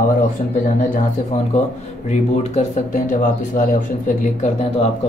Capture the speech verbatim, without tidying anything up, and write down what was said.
Power option पे जाना है, जहाँ से फ़ोन को रीबूट कर सकते हैं। जब आप इस वाले ऑप्शन पे क्लिक करते हैं तो आपका।